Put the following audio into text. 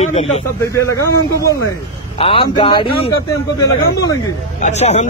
सब बेलगाम हमको बोल रहे हैं। आप गाड़ी करते हैं, हमको बेलगाम बोलेंगे। अच्छा, हम।